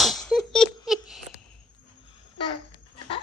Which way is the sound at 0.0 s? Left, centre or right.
Centre.